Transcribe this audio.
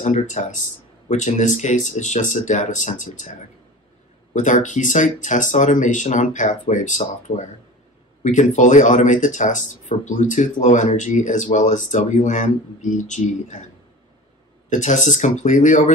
Under test, which in this case is just a data sensor tag. With our Keysight Test Automation on PathWave software, we can fully automate the test for Bluetooth Low Energy as well as WLAN BGN. The test is completely over